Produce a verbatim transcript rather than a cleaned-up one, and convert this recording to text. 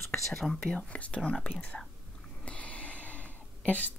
Que se rompió, que esto era una pinza. Este.